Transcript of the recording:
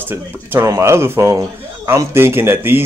To turn on my other phone, I'm thinking that these